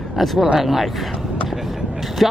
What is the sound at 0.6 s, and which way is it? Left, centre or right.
Speech, centre.